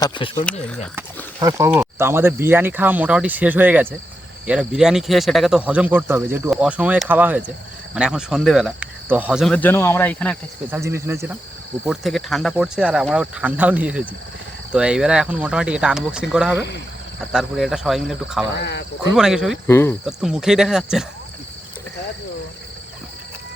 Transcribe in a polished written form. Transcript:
সব শেষ করে দিয়ে। তো আমাদের বিরিয়ানি খাওয়া মোটামুটি শেষ হয়ে গেছে। এরা বিরিয়ানি খেয়ে সেটাকে তো হজম করতে হবে, যেহেতু অসময়ে খাওয়া হয়েছে, মানে এখন সন্ধেবেলা। তো হজমের জন্য আমরা এখানে একটা স্পেশাল জিনিস এনেছিলাম। উপর থেকে ঠান্ডা পড়ছে আর আমরাও ঠান্ডাও নিয়ে এসেছি। তো এইবারে এখন মোটামুটি এটা আনবক্সিং করা হবে, আর তারপরে এটা সবাই মিলে একটু খাওয়া হবে। খুলবো নাকি সবই? হুম। তোর তো মুখেই দেখা যাচ্ছে না।